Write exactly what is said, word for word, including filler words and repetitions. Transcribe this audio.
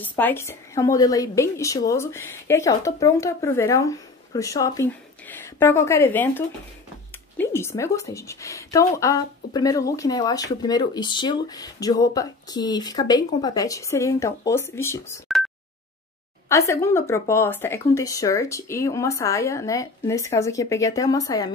Spikes, é um modelo aí bem estiloso. E aqui, ó, tô pronta pro verão, pro shopping, pra qualquer evento. Lindíssima, eu gostei, gente. Então, a, o primeiro look, né, eu acho que o primeiro estilo de roupa que fica bem com o papete seria, então, os vestidos. A segunda proposta é com t-shirt e uma saia, né? Nesse caso aqui, eu peguei até uma saia.